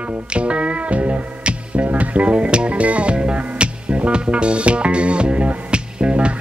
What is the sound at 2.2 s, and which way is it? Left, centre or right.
Music, right.